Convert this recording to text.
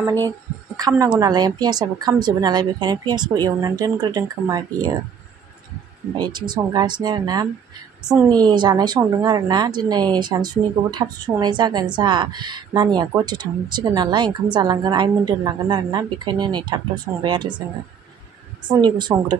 माने खामनांगौ नालाय, पियासाबो खामजोबो नालाय, बेखायनो पियासखौ एवनानै दोनग्रोदों खोमा बियो। ओमफ्राय बिथिं संगासिनो आरोना, फुंनि जानाय संदों आरोना। दिनै सानसुनिखौबो थाब संनाय जागोन, जोंहा नानिया गुवाहाटियाव थांसिगोन नालाय, ओंखाम जालांगोन, आइमोन दोनलांगोन आरोना, बेखायनो नै थाब थाब संबाय आरो जोङो फुंनिखौ संग्रो।